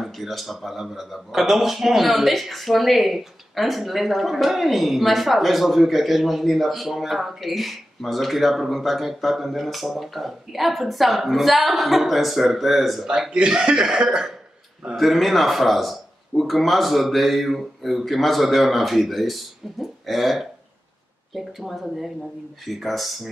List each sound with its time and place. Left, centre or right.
0.0 s speech: centre
13.0 s speech: centre
15.0 s speech: centre